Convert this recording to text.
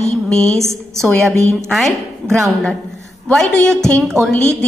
Maize, soyabean and groundnut. Why do you think only